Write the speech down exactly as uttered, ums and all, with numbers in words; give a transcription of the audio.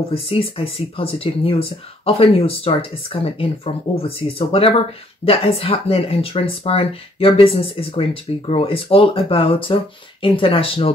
Overseas, I see positive news of a new start is coming in from overseas. So whatever that is happening and transpiring, your business is going to be grow. It's all about uh, international.